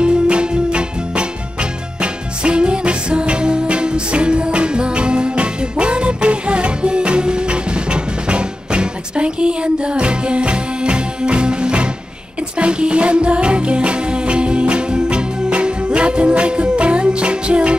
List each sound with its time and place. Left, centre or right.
0.0 s music: right